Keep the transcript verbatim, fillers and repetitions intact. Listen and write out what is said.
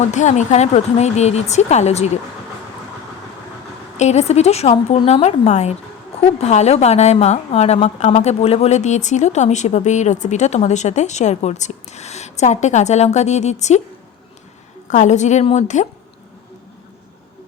মধ্যে আমি এখানে প্রথমেই দিয়ে দিচ্ছি কালো জিরে। এই রেসিপিটা সম্পূর্ণ আমার মায়ের, খুব ভালো বানায় মা, আর আমাকে বলে বলে দিয়েছিল, তো আমি সেভাবেই এই রেসিপিটা তোমাদের সাথে শেয়ার করছি। চারটে কাঁচা লঙ্কা দিয়ে দিচ্ছি কালো জিরের মধ্যে।